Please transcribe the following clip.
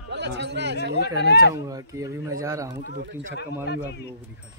हाँ, ये कहना चाहूँगा कि अभी मैं जा रहा हूँ तो 2-3 छक्का मारूंगा, आप लोगों को दिखा।